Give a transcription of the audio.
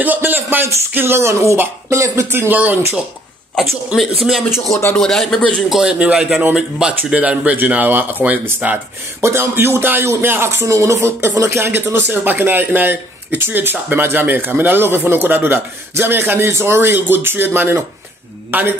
Mi left my skill go run Uber. Mi left mi thing go run truck. A truck mi, so mi have mi truck out a door deh. Mi bredrin come help mi right now, mi battery dead and bredrin all want come help mi start. But youth and youth, mi a ask unu, if unu can't get unu self back inna di trade shop dem a Jamaica. Mi da love if unu coulda do that. Jamaica need some real good trade man, yuh know. And